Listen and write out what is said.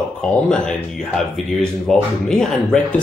Com and you have videos involved with me, and Rectus.